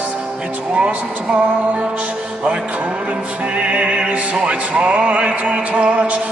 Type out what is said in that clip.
It wasn't much I couldn't feel, so I tried to touch.